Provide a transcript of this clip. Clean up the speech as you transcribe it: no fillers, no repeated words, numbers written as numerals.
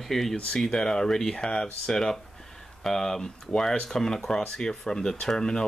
Here you see that I already have set up wires coming across here from the terminal.